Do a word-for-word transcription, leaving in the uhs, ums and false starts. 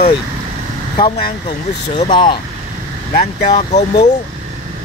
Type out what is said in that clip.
Không ăn cùng với sữa bò đang cho con bú.